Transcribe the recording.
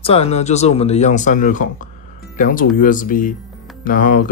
再来呢，就是我们的一样散热孔，两组 USB，然后。